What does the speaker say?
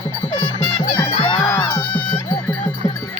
நண்பா.